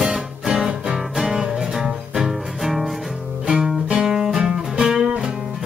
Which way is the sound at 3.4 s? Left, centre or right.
Centre.